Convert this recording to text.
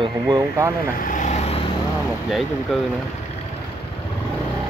Hùng Vương cũng có nữa nè. Đó, một dãy chung cư nữa.